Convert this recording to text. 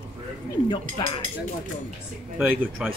Not bad. Very good, Tracy.